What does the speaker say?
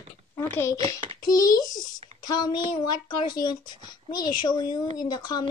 Okay, please tell me what cars you want me to show you in the comments.